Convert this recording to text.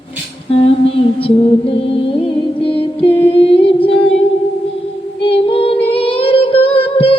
আমি চলে যেতে চাই এ মনের গতি।